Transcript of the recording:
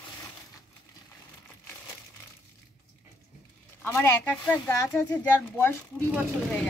আমার এক একটা গাছ আছে যার বয়স 20 বছর হয়ে গেছে।